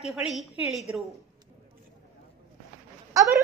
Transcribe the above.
ಜಾರಕಿಹೊಳಿ ಹೇಳಿದರು. ಅವರು.